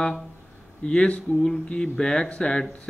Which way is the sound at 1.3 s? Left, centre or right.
Centre.